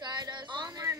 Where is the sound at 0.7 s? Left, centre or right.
Right.